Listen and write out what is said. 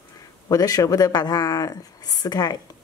我都舍不得把它撕开。